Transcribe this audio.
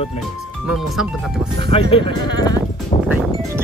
ってないじゃないですか。まあもう3分経ってます。はいはいはい。はい。